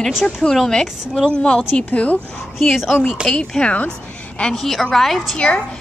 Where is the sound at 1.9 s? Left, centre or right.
Left.